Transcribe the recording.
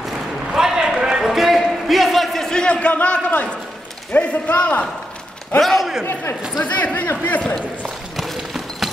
Ok, pieslēdzies viņam kā nākamais. Ejam tālāk. Vēl vienu! Pieslēdzies, aiziet viņam pieslēdzies.